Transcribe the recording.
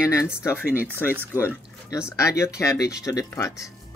And stuff in it, so it's good. Just add your cabbage to the pot.